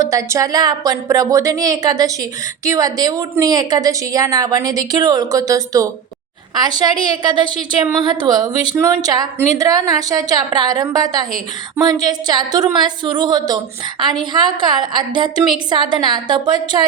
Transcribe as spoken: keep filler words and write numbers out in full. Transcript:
होतात, ज्याला आपण प्रबोधिनी एकादशी किंवा देवउठणी एकादशी या नावाने देखील ओळखत असतो. आषाढी एकादशीचे महत्त्व विष्णूंच्या निद्रानाशाच्या प्रारंभात आहे, म्हणजेच चातुर्मास सुरू होतो आणि हा काळ आध्यात्मिक साधना, तपश्चर्या.